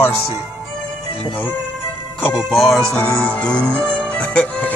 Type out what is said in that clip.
Shit, you know, couple bars for these dudes.